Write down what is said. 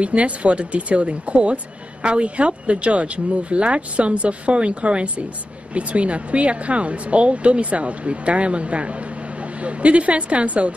Witness further detailed in court how he helped the judge move large sums of foreign currencies between her three accounts, all domiciled with Diamond Bank. The defense counsel.